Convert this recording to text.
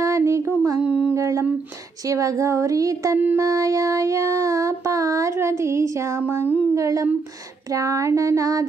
నీకు మంగళం. శివగౌరీ తన్మయాయ పార్వతీశ మంగళం. ప్రాణనాథ.